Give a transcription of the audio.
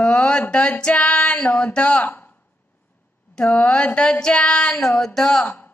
ધજાનો the, the ધજાનો the.